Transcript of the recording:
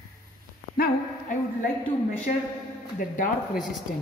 Now I would like to measure the dark resistance.